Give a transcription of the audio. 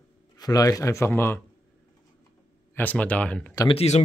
Vielleicht einfach mal erstmal dahin, damit die so ein